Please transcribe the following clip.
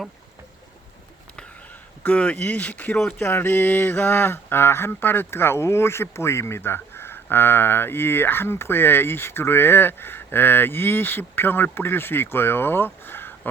그 20kg짜리가 한 팔레트가 50포입니다. 이 한 포에 20kg에 20평을 뿌릴 수 있고요.